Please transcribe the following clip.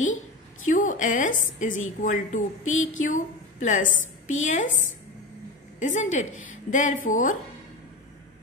QS is equal to PQ plus PS, isn't it? Therefore,